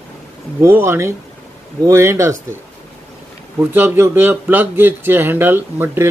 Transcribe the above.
गो आणि go and असते. पुढचा ऑब्जेक्टिव्ह आहे, प्लग गेजचे हँडल मटेरियल.